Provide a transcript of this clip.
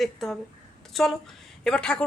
দেখতে হবে। তো চলো এবার ঠাকুর।